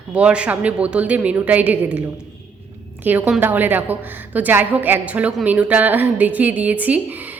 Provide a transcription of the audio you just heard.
বর সামনে বোতল দিয়ে মেনুটাই ঢেকে দিল। কীরকম তাহলে দেখো। তো যাই হোক, এক ঝলক মেনুটা দেখিয়ে দিয়েছি।